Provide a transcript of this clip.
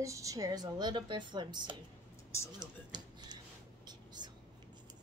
This chair is a little bit flimsy. Just a little bit. Okay, so.